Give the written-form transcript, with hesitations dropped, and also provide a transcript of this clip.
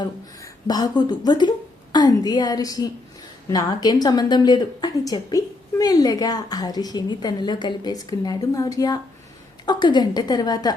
బాగోదు, వదులు అంది ఆరుషి. నాకేం సంబంధం లేదు అని చెప్పి మెల్లగా ఆరుషిని తనలో కలిపేసుకున్నాడు మౌర్య. ఒక గంట తర్వాత.